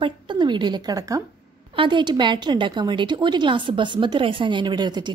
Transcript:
പെട്ടെന്ന് വീഡിയോയിലേക്ക് കടക്കാം. ആദ്യമായിട്ട് ബാറ്റർ ഉണ്ടാക്കാൻ വേണ്ടിയിട്ട് ഒരു ഗ്ലാസ് ബസ്മതി റൈസാണ് ഞാനിവിടെ എടുത്തിട്ടുള്ളത്.